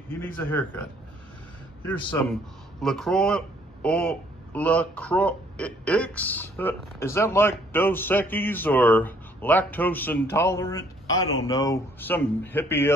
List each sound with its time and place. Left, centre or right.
0.4 s a man's voice: centre